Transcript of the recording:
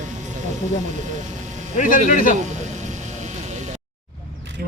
ನೋಡಿ ಸರ್, ನೋಡಿ ಸರ್.